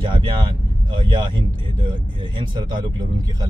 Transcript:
پنجابیان یا د هند سره تعلق لرونکي خلک.